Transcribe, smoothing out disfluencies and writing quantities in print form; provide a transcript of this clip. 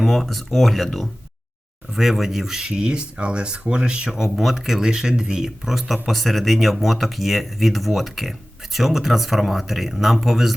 З огляду. Виводів 6, але схоже, що обмотки лише дві. Просто посередині обмоток є відводки. В цьому трансформаторі нам повезло.